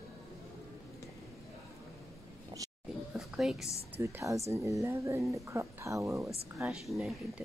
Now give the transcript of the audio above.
In earthquakes, 2011, the clock tower was crushed in 19.